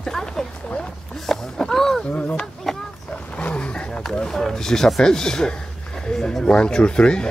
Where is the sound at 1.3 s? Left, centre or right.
Centre.